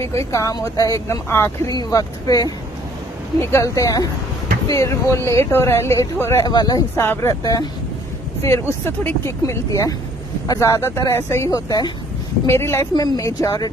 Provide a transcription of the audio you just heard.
कोई काम होता है एकदम आखिरी वक्त पे निकलते हैं, फिर वो लेट हो रहा है, लेट हो रहा है वाला हिसाब रहता है, फिर उससे थोड़ी किक मिलती है। और ज़्यादातर ऐसा ही होता है मेरी लाइफ में। मेजॉरिटी।